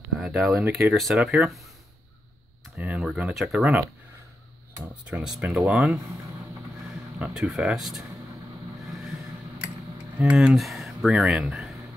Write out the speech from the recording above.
Dial indicator set up here, and we're going to check the runout. So let's turn the spindle on, not too fast, and bring her in.